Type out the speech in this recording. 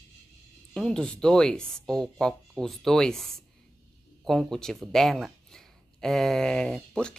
Um dos dois, ou os dois, com o cultivo dela, por